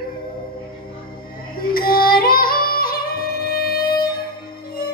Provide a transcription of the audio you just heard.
गा रहा है।